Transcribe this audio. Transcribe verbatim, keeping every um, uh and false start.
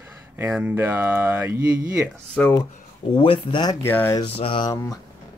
And, uh, yeah, yeah. So, with that, guys, um...